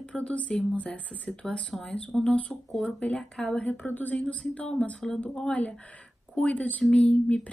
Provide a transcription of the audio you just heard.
Reproduzimos essas situações, o nosso corpo ele acaba reproduzindo os sintomas, falando: olha, cuida de mim, me